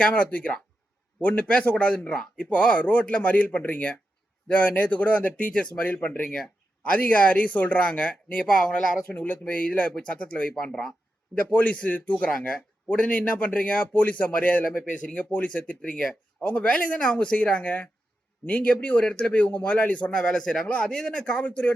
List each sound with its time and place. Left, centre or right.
0.0 s a man's voice: centre
10.5 s speech: centre
11.3 s a man's voice: centre